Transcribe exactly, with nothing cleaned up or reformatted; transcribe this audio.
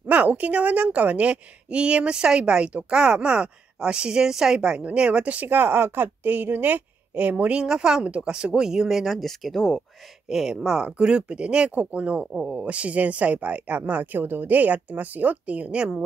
まあ、沖縄なんかはね、イーエム栽培とか、まあ、自然栽培のね、私が買っているね、えー、モリンガファームとかすごい有名なんですけど、えー、まあ、グループでね、ここの自然栽培、あ、まあ、共同でやってますよっていうね、